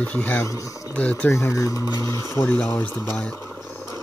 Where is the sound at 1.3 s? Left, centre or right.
Left.